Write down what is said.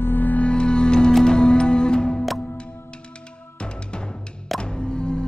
(no speech)